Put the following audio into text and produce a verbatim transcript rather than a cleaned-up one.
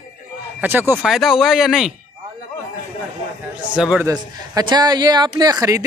अच्छा, कोई फ़ायदा हुआ है या नहीं? ज़बरदस्त। अच्छा, ये आपने ख़रीदे।